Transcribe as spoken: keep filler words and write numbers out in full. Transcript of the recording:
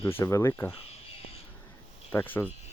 Дуже велика. Так що.